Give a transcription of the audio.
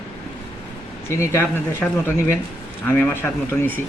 চিনিটা আপনাদের স্বাদ মতো নেবেন, আমি আমার স্বাদ মতো নিছি।